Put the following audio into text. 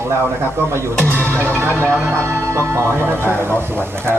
ของเรานะครับ ก็มาอยู่ในใจของท่านแล้วนะครับ ก็ขอให้ท่านช่วยล้อสุวรรณนะครับ